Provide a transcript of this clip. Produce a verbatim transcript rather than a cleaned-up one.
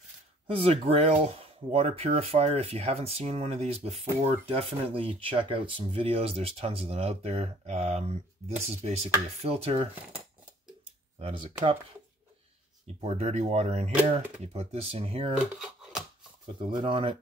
This is a Grayl water purifier. If you haven't seen one of these before, definitely check out some videos. There's tons of them out there. Um, this is basically a filter. That is a cup. You pour dirty water in here. You put this in here, put the lid on it.